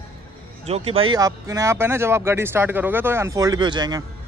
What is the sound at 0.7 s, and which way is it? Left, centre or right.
Speech, right.